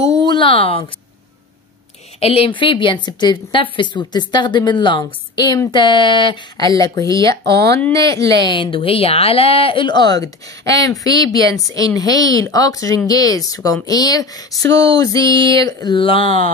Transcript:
Lungs. ال amphibians بتتنفس وبتستخدم ال lungs إمتى؟ قال لك وهي on land، وهي على الأرض. Amphibians inhale oxygen gas from air through their lungs.